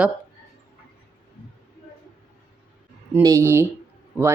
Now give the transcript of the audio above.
Cup నెయ్యి, 1.